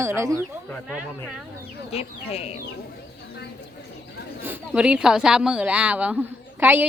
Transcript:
มื้อแล้ว จอดพ่อแม่ เจ็บแขว บ่ได้กินข้าวสามมื้อแล้วอ้าวใครอยู่